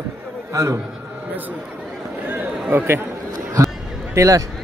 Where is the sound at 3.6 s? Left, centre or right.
Right.